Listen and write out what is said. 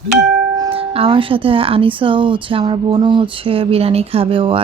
আমার সাথে আনিসাও হচ্ছে, আমার বোনও হচ্ছে বিরিয়ানি খাবে। ও।